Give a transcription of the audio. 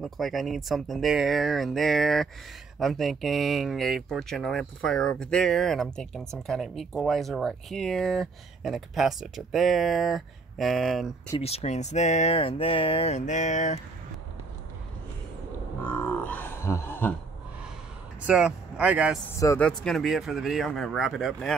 Look like I need something there and there. I'm thinking a 4-channel amplifier over there, and I'm thinking some kind of equalizer right here, and a capacitor there, and TV screens there, and there, and there. So, alright guys, so that's gonna be it for the video. I'm gonna wrap it up now.